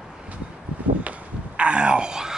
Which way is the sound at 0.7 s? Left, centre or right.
Right.